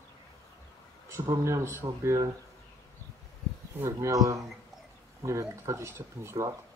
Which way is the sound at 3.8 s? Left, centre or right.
Right.